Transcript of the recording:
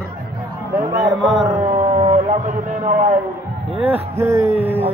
Neymar. Lamb ji nee na waay.